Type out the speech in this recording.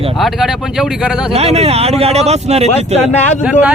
आठ गाड्या, पण जेवढी गरज असेल नाही नाही, आठ गाड्या बसणार आहे तिथं. जर.